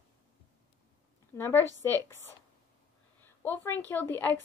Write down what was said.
Number 6. Wolverine killed the